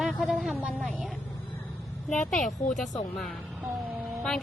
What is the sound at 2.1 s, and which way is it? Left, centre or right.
A woman's voice, centre.